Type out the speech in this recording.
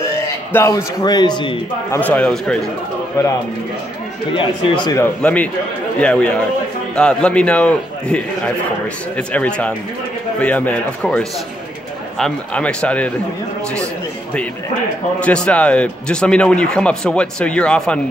That was crazy. I'm sorry, that was crazy. But yeah, seriously though, let me, yeah, we are. Let me know. Yeah, of course, it's every time. But yeah, man, of course. I'm excited. Just let me know when you come up. So what? So you're off on